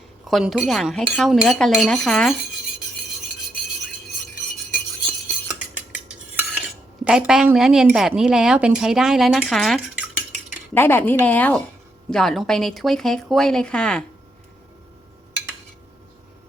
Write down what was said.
คนทุกอย่างให้เข้าเนื้อกันเลยนะคะ ได้แป้งเนื้อเนียนแบบนี้แล้วเป็นใช้ได้แล้วนะคะ ได้แบบนี้แล้ว หยอดลงไปในถ้วยเค้กกล้วยเลยค่ะ